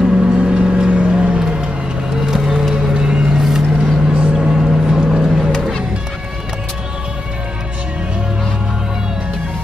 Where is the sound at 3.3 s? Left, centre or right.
Centre.